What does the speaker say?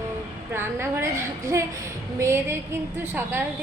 রান্নাঘরে থাকলে মেয়েদের কিন্তু সকাল।